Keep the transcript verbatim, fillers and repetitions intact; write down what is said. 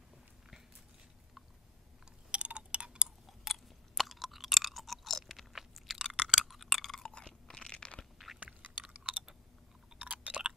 (no speech)